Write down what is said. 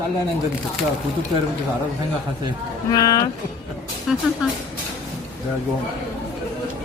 잘라낸 건 구독자 여러분께서 알아서 생각하세요. 네. 그래가지고.